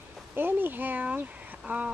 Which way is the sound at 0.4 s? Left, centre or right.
Right.